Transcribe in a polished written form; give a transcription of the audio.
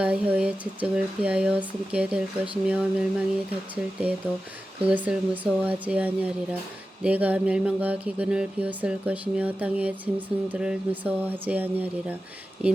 혀의 채찍을 피하여 숨게 될 것이며 멸망이 닥칠 때에도 그것을 무서워하지 아니하리라. 내가 멸망과 기근을 비웃을 것이며 땅의 짐승들을 무서워하지 아니하리라.